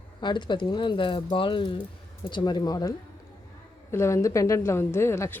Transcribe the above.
அடுத்து பார்த்திங்கன்னா இந்த பால் வச்ச மாதிரி மாடல். இதில் வந்து பெண்டன்ட்டில் வந்து லக்ஷ்மி.